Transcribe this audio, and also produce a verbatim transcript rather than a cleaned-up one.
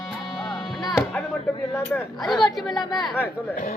அண்ணா, அது மட்டும் இல்லாம அது மட்டும் இல்லாம ஆ, சொல்லு.